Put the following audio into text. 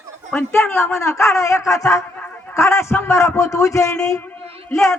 पण त्यांना म्हणा काढा एकाचा काढा 100 पोत उजळणी. लिहा.